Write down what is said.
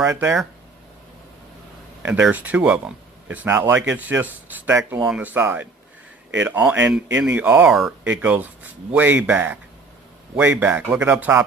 Right there. And there's two of them. It's not like it's just stacked along the side. And in the R, it goes way back. Way back. Look it up top.